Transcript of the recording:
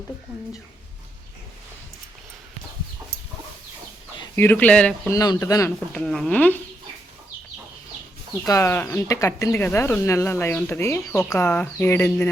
కొంచెం ఇరుకు లేకుండా ఉంటుందని అనుకుంటున్నాము. ఇంకా అంటే కట్టింది కదా, 2 నెలలు అలా ఉంటుంది. ఒక 7-8.